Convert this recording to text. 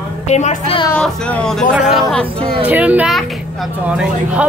Hey, Marcel. Marcel, Tim Mack. Tony.